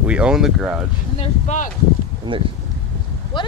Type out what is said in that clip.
We own the garage. And there's bugs. And there's. What